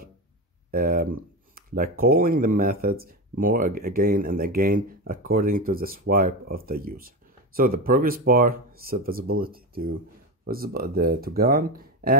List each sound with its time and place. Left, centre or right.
0.7 s speech: right